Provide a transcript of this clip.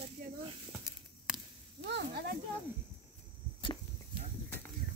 Non, à la garde.